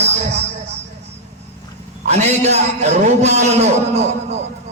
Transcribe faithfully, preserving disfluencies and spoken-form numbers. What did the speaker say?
అనేక రూపాలలో.